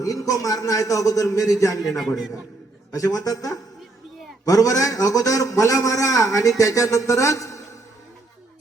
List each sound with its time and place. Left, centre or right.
0.0 s a man's voice: left
2.0 s a man's voice: centre
2.9 s a man's voice: left